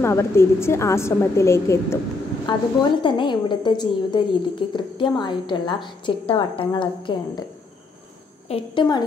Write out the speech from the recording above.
അവർ തിരിച്ച് ആശ്രമത്തിലേക്ക് എത്തും. അതുപോലെ തന്നെ ഇവിടുത്തെ ജീവിത രീതിക്ക് കൃത്യമായിട്ടുള്ള ചിട്ടവട്ടങ്ങളൊക്കെ ഉണ്ട്. 8 മണി.